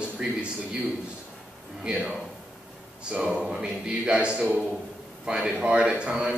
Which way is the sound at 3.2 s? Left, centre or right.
Centre.